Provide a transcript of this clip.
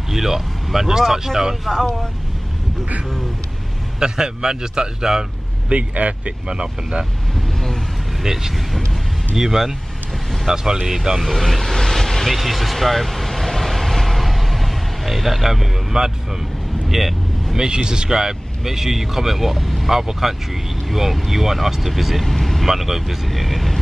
You lot, man just touched down. Man just touched down. Big air pick man up and that. Literally. You man, that's holiday done though, innit? Make sure you subscribe. Hey, that guy moving mad fam. Yeah, make sure you subscribe. Make sure you comment what other country you want us to visit. Man, go visit it, innit?